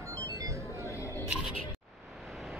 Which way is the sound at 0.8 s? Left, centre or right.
Left.